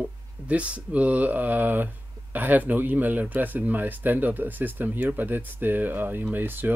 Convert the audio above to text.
This will I have no email address in my standard system here, but it's the you may search.